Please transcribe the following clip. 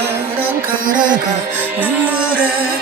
바람가라가 눈물에.